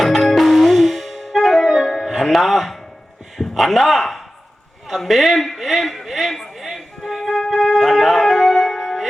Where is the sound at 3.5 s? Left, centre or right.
Centre.